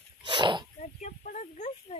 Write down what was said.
चप्पलच घसलं.